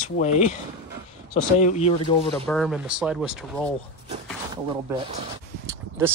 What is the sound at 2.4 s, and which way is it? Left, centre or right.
Speech, centre.